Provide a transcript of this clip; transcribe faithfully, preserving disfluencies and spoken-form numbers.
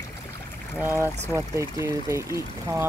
Well, that's what they do. They eat